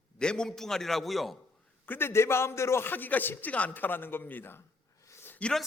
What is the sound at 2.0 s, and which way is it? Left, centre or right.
Speech, left.